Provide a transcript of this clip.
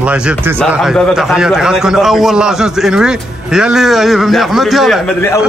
الله يجيب تيسير. تحياتي، غتكون أول l'agence انوي هي اللي بني أحمد. ديالك. أحمد.